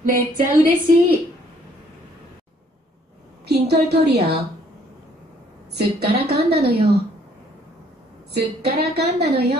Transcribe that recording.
めっちゃ嬉しい。 빈털터리야. すっからかんなのよ。すっからかんなのよ。